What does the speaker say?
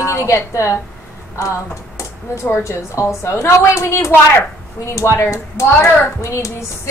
We need to get the torches also. No, wait, we need water. We need water. Water. We need these.